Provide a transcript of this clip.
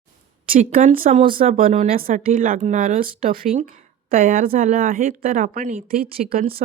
Chicken samosa बनवण्यासाठी लागणारं stuffing तयार झालं आहे. तर आपण इथे चिकन.